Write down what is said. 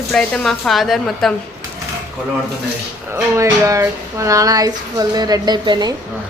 ఇప్పుడైతే మా ఫాదర్ మొత్తం కళ్ళు పడుతున్నాయి. ఓ my God, మా నాన్న ice full red అయిపోయినాయి.